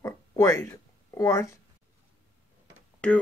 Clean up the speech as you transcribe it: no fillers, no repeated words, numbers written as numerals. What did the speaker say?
Wait, what? Do